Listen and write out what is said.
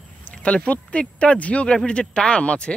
তাহলে প্রত্যেকটা জিওগ্রাফির যে টার্ম আছে।